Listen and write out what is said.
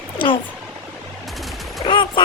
এই। আচ্ছা।